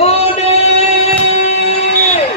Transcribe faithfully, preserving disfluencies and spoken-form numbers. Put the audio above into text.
Kuning.